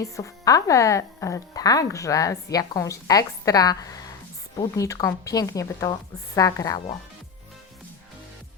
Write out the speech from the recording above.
Ale także z jakąś ekstra spódniczką pięknie by to zagrało.